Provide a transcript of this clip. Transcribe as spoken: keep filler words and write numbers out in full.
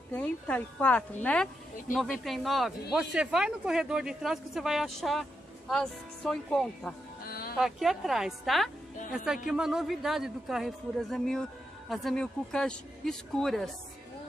oitenta e quatro, né? noventa e nove. Você vai no corredor de trás que você vai achar as que são em conta. Ah, tá aqui atrás, tá? Tá. Essa aqui é uma novidade do Carrefour, as, amil, as zamioculcas escuras.